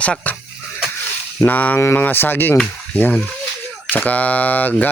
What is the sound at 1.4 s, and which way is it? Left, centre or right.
Speech, left.